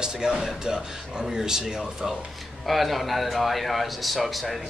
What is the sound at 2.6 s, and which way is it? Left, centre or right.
A man's voice, centre.